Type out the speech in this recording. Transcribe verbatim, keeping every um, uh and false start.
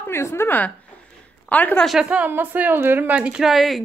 Bakmıyorsun değil mi? Arkadaşlar tamam, masaya alıyorum. Ben İkra'ya.